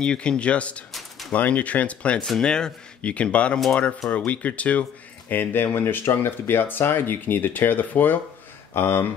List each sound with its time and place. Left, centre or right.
0.0 s speech: centre
2.1 s speech: centre
2.4 s speech: centre
5.3 s speech: left